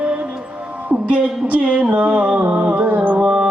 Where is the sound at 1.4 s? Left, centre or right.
Right.